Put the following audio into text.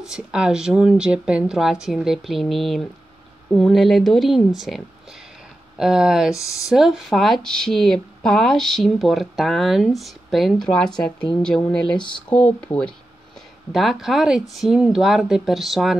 Ajunge pentru a-ți îndeplini unele dorințe. Să faci pași importanți pentru a-ți atinge unele scopuri, da, care țin doar de persoana.